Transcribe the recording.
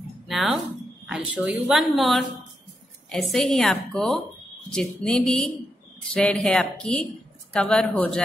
Now I will show you one more. ऐसे ही आपको जितने भी थ्रेड है आपकी कवर हो जाए।